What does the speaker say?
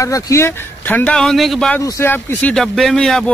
रखिए। ठंडा होने के बाद उसे आप किसी डब्बे में या।